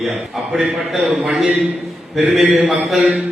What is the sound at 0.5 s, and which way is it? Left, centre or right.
Speech, centre.